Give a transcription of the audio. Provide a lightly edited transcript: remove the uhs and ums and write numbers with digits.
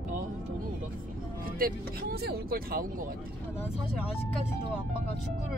너무 울었어. 그때 평생 울 걸 다 운 것 같아. 난 사실 아직까지도 아빠가 축구를.